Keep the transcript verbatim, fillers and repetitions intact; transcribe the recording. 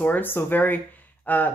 Swords. So very uh,